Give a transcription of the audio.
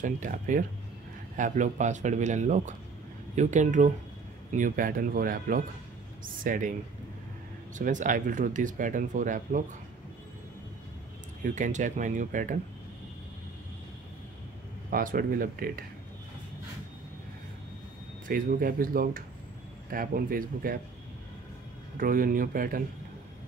Tap here, AppLock password will unlock. You can draw new pattern for AppLock setting. So once I will draw this pattern for AppLock, you can check my new pattern. Password will update. Facebook app is locked. Tap on Facebook app, draw your new pattern.